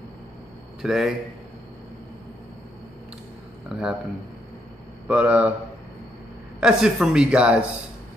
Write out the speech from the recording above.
Today, that happened. But that's it from me, guys.